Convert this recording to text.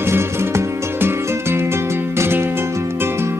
(no speech)